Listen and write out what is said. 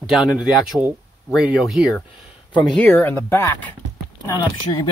Down into the actual radio here. From here and the back, I'm not sure you're gonna be